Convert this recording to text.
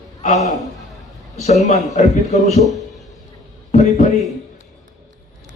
આ સન્માન અર્પિત કરું છું. ફરી ફરી.